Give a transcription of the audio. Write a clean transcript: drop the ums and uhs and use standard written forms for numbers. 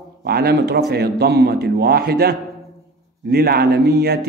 وعلامة رفعه الضمة الواحدة للعالمية.